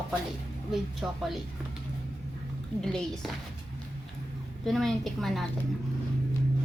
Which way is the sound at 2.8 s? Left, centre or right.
Centre.